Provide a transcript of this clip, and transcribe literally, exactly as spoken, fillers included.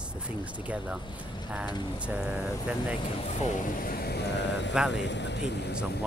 The things together, and uh, then they can form uh, valid opinions on what.